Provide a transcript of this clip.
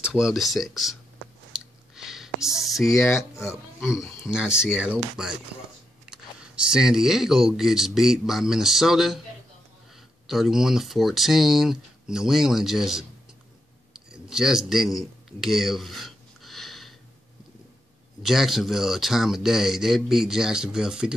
12-6. Seattle, not Seattle, but San Diego gets beat by Minnesota 31-14. New England just didn't give Jacksonville a time of day. They beat Jacksonville 51.